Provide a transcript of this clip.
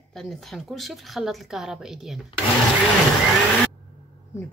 غادي نطحن كلشي في الخلاط الكهربائي ديالنا. من.